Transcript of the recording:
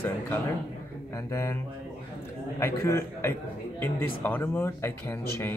Certain color, and then in this auto mode I can change.